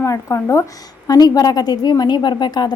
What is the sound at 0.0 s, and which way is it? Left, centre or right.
A woman's voice, left.